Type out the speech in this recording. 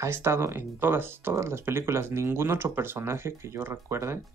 Ha estado en todas, todas las películas. Ningún otro personaje que yo recuerde.